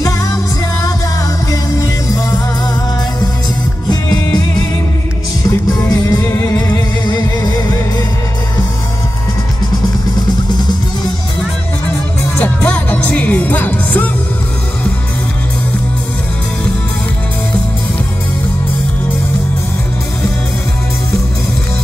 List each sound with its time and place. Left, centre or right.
1.5 s music: left
5.7 s music: left
12.4 s music: centre